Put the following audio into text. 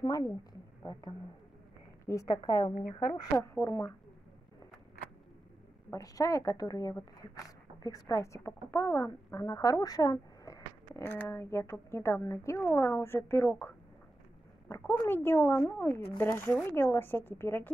Маленький, поэтому есть такая у меня хорошая форма, большая, которую я вот в Фикс-Прайсе покупала. Она хорошая. Я тут недавно делала уже пирог морковный делала, ну, дрожжевой делала, всякие пироги.